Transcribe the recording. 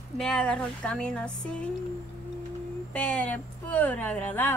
Me agarró el camino así, pero puro agradable.